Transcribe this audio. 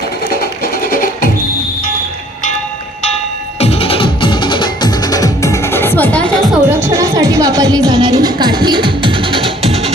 स्वतःच्या संरक्षणासाठी वापरली जाणारी ही काठी.